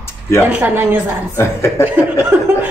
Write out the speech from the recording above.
Enhla nangezansi.